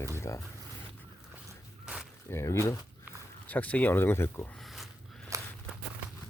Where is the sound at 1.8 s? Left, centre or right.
Centre.